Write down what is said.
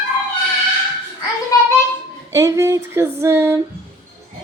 Anne bebek. Evet kızım.